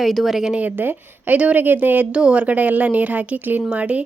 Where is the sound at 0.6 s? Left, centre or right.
Right.